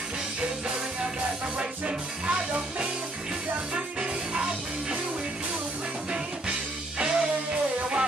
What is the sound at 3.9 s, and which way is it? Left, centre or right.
Music, centre.